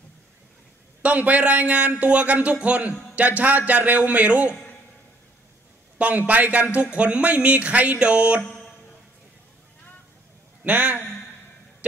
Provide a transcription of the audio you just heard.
ต้องไปรายงานตัวกันทุกคนจะช้าจะเร็วไม่รู้ ต้องไปกันทุกคนไม่มีใครโดด นะ